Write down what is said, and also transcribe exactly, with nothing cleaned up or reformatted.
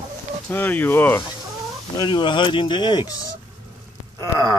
There you are. There you are hiding the eggs. Ah.